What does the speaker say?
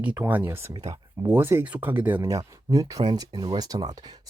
동안이었습니다. 무엇에 익숙하게 되었느냐? New trends in Western art.